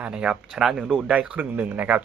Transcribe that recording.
นะครับชนะ 1 ลูกได้ครึ่งหนึ่งนะครับ